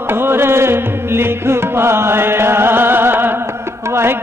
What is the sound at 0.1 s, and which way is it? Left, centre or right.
Music, right.